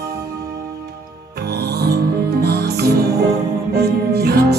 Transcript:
엄마 손은.